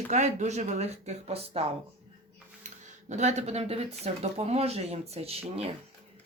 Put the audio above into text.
Чекають дуже великих поставок. Ну, давайте будемо дивитися, допоможе їм це чи ні.